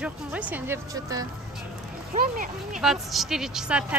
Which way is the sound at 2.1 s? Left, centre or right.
Right.